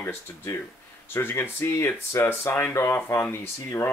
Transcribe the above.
To do. So as you can see, it's signed off on the cdrom.